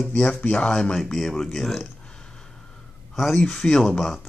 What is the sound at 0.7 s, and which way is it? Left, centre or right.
Speech, centre.